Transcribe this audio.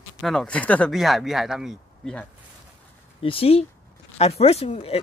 No, no, the beehive, not me. Beehive. You see? At first,